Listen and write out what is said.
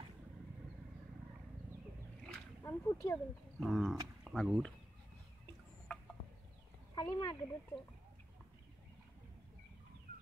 আমি পুঠিও কিন্তু। মাগুর। খালি মাগুর উঠে।